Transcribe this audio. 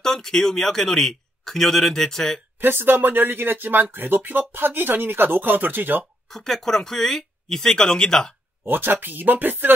괴요미와 괴노리. 그녀들은 대체. 패스도 한번 열리긴 했지만 궤도 픽업하기 전이니까 노카운트로 치죠. 푸페코랑 푸요이? 있으니까 넘긴다. 어차피 이번 패스가